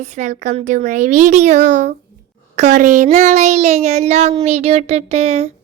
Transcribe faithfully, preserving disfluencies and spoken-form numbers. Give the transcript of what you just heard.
Welcome to my video. കുറേ നാളായില്ലേ ഞാൻ long video ഇട്ടിട്ട്.